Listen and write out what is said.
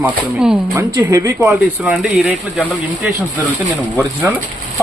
మాత్రమే. మంచి heavy quality ఇస్తున్నానండి. ఈ రేట్ లో జనరల్ ఇమిటేషన్స్ దొరికితే నేను ఒరిజినల్.